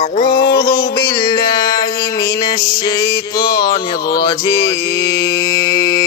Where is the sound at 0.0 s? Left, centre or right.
Left.